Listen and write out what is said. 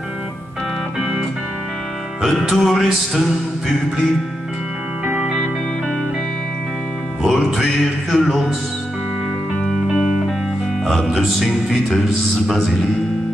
Het toeristenpubliek wordt weer gelost aan de Sint-Pietersbasiliek.